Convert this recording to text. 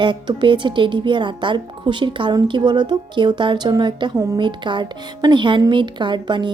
এক তো পেয়েছে টেডি বিয়ার, আর তার খুশির কারণ কি বলো তো, কেউ তার জন্য একটা হোমমেড কার্ড মানে হ্যান্ডমেড কার্ড বানিয়ে।